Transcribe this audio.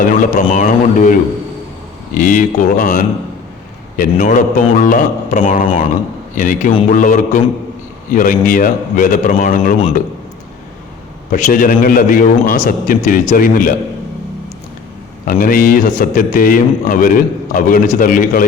അതിനുള്ള പ്രമാണം കൊണ്ടുവരൂ. ഈ ഖുർആൻ എന്നോടൊപ്പമുള്ള പ്രമാണമാണ്, എനിക്ക് മുമ്പുള്ളവർക്കും ഇറങ്ങിയ വേദപ്രമാണങ്ങളുമുണ്ട്. പക്ഷേ ജനങ്ങളിലധികവും ആ സത്യം തിരിച്ചറിയുന്നില്ല. അങ്ങനെ ഈ സത്യത്തെയും അവർ അവഗണിച്ച്.